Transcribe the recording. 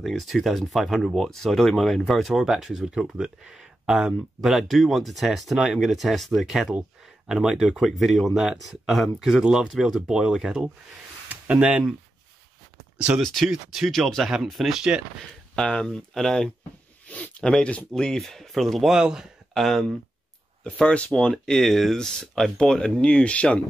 think it's 2,500 watts, so I don't think my inverter or batteries would cope with it. But I do want to test, tonight I'm going to test the kettle, and I might do a quick video on that, because I'd love to be able to boil a kettle. And then, so there's two jobs I haven't finished yet, and I may just leave for a little while. The first one is I bought a new shunt.